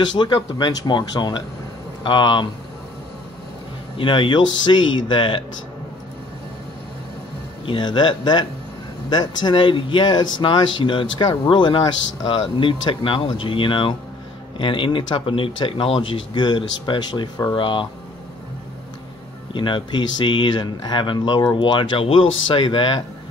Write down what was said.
Just look up the benchmarks on it. You know, you'll see that, you know, that 1080, yeah, it's nice. You know, it's got really nice new technology, you know, and any type of new technology is good, especially for, you know, PCs and having lower wattage. I will say that.